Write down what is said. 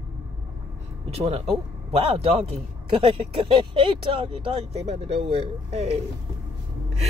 Which one? Oh, wow, doggy. Go ahead, go ahead. Hey, doggy. Doggy came out of nowhere. Hey.